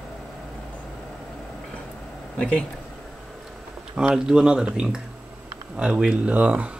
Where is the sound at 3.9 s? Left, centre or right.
Centre.